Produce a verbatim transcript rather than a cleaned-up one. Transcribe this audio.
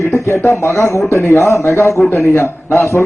கேட்டா மகா கூட்டணியா மெகா கூட்டணியா? நான் சொல்றேன்.